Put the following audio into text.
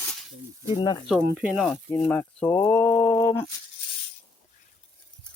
กินหมากส้มพี่น้อง กินหมากส้ม